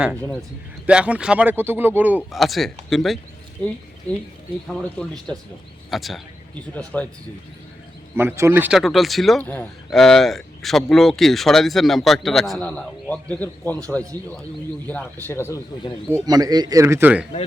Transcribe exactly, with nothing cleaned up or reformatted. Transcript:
টেনশনে আছি। তো এখন খামারে কতগুলো গরু আছে তুহিন ভাই? এই এই এই খামারে চল্লিশটা ছিল। আচ্ছা। কিছুটা সরাইছি। মানে চল্লিশটা টোটাল ছিল? হ্যাঁ। আহ, সবগুলো কি সরাই দিচ্ছেন না কয়েকটা রাখছেন? না না না, অর্ধেকের কম সরাইছি। ওই ওই- ওইখানে আরেকটা শেড আছে, ওই- ওইখানে। ও মানে এ- এর ভিতরে? না।